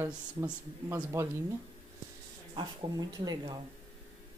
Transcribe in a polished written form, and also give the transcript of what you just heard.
Umas bolinhas. Ah, ficou muito legal.